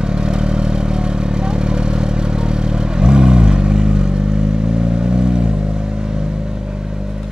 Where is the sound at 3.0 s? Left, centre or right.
Right.